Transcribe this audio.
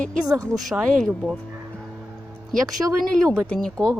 І заглушає любов. Якщо ви не любите нікого,